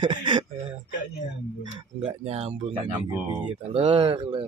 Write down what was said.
Gak nyambung. Enggak nyambung Nggak ini nyambung. Piye to, Lur, Lur.